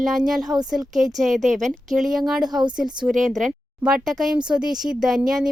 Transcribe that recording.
ലാഞ്ഞാൽ ഹൌസിൽ കെ ജയദേവൻ, കിളിയങ്ങാട് ഹൌസിൽ സുരേന്ദ്രൻ, വട്ടക്കയം സ്വദേശി ധന്യ.